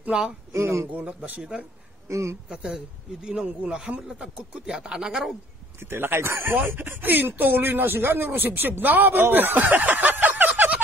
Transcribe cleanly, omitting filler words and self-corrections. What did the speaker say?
Na, inanggunat basita. Tata, idi inanggona, hamet la tagkutkut ya, ta anang ngarud. Kita lakay. Wa, intuloy na siya, ni rusibsib na. Oo.